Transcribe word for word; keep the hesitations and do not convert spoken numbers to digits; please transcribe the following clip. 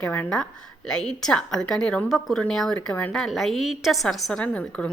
வேண்டாம், லைட்டாக, அதுக்காண்டி ரொம்ப குருணையாகவும் இருக்க வேண்டாம், லைட்டாக சரசரன்னு கொடுங்க.